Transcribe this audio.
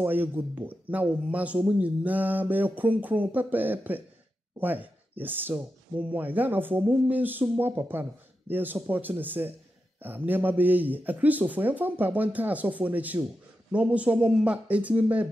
Wayɛ good boy na wo mma nso wɔn nyinaa bɛyɛ kronkron pɛpɛɛpɛ. Why? Yɛsrɛ wo, mommoa Ghanafoɔ, momme nso mmoa papa no na yɛn support no sɛ nneɛma bɛyɛ yie. Akristofoɔ, yɛmfa mpaebɔ ntaa asɔfoɔ no akyi o, na wɔn nso wɔn mma ntumi mmɛyɛ.